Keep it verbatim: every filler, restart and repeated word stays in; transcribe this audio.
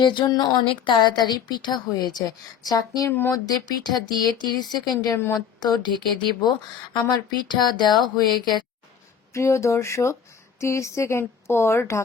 এজন্য অনেক তাড়াতাড়ি পিঠা হয়ে যায়। ছাঁকনির মধ্যে পিঠা দিয়ে তিরিশ সেকেন্ডের মতো ঢেকে দিব। আমার পিঠা দেওয়া হয়ে গেছে। প্রিয় দর্শক, তিরিশ সেকেন্ড পর।